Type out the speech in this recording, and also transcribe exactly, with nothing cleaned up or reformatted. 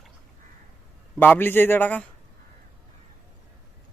बाबलीच्या इथं टाका.